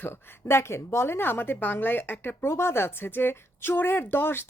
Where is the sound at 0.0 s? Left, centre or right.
Left.